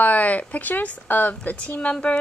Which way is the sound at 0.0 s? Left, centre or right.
Left.